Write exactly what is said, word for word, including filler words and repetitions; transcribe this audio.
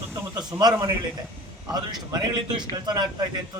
ಸುತ್ತಮುತ್ತ ಸುಮಾರು ಮನೆಗಳಿದೆ. ಆದರೂ ಇಷ್ಟು ಮನೆಗಳಿದ್ದು ಇಷ್ಟು ಕಳ್ತನ ಆಗ್ತಾ ಇದೆ ಅಂತ.